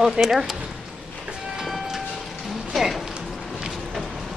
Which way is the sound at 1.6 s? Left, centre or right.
Centre.